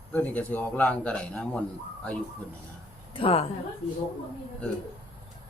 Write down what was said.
ตัวนี้ก็สิออกล่างก็ได้นะม่วนอายุเพิ่นน่ะนะ ค่ะ เออ